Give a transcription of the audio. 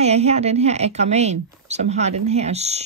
Jeg her den her Agraman, som har den her.